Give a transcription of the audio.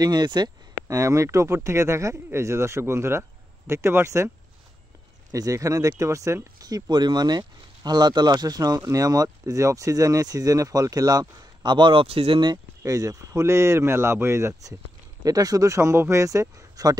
হয়েছে। আমি একটু ওপর থেকে দেখাই। এই যে দর্শক বন্ধুরা দেখতে পাচ্ছেন, এই যে এখানে দেখতে পাচ্ছেন কি পরিমাণে আল্লাহ তাআলা অশেষ নিয়ামত, যে অফ সিজনে সিজনে ফল খেলাম, আবার অফ সিজনে এই যে ফুলের মেলা বয়ে যাচ্ছে। এটা শুধু সম্ভব হয়েছে সঠিক।